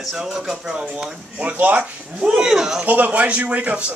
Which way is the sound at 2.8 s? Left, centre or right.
Right.